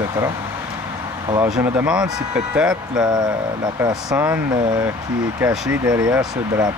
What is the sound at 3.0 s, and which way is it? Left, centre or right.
Speech, centre.